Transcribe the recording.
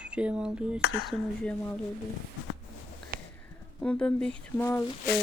UC'ye alıyor, 180 UC'ye mal oluyor. Ama ben büyük ihtimal.